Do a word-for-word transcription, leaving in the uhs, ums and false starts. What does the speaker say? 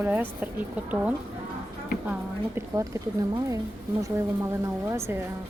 Поліестер і котон. А, ну, підкладки тут немає, можливо, мали на увазі.